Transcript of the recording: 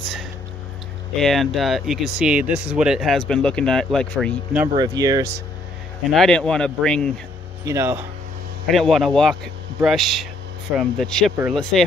And you can see this is what it has been looking at like for a number of years. And I didn't want to bring, you know, I didn't want to walk brush from the chipper. Let's say.